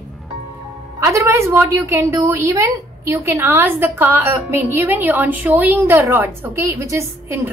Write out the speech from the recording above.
Otherwise, what you can do, even you can ask the car, I mean, even you on showing the rods, okay, which is in